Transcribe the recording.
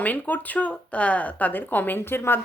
Comment করছো তাদের কমেন্টের মাধ্যমে।